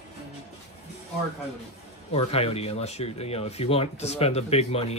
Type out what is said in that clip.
Or a Coyote. Or a Coyote, unless you're, you know, if you want to spend the big money.